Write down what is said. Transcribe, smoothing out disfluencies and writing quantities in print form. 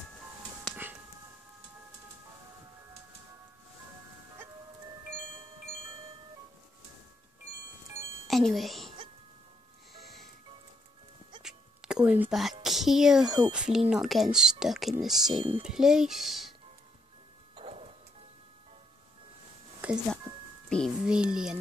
Anyway, going back here, hopefully not getting stuck in the same place, because that would be really annoying.